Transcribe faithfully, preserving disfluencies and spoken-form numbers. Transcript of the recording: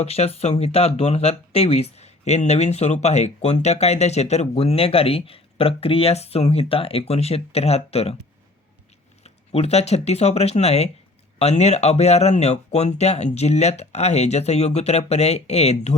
सुरक्षा संहिता दोन हजार तेवीस हे नवीन स्वरूप आहे कोणत्या कायद्याचे? तर गुन्हेगारी प्रक्रिया संहिता एकोणीसशे त्र्याहत्तर. पुढचा छत्तीसावा प्रश्न आहे, अनेर अभयारण्य कोणत्या जिल्ह्यात आहे? ज्याचा योग्य उत्तर आहे पर्याय ए, धुळे.